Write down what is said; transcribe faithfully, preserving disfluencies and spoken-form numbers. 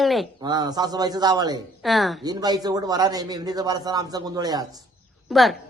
नाही. हा, सासूबाईचं जावळ आहे. हा. इनबाईचं उठ भरा नाही, मेमणीचं बारसं, आमचं गोंधळ आहे आज. बर.